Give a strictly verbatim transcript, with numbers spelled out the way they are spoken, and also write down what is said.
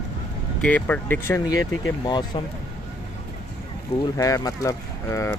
कि प्रडिक्शन ये थी कि मौसम कूल है, मतलब।